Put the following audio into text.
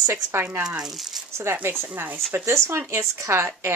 6 by 9, so that makes it nice. But this one is cut